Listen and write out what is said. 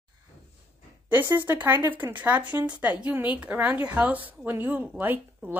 This is the kind of contraptions that you make around your house when you like.